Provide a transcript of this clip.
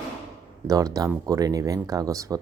দরদাম করে নেবেন, কাগজপত্র।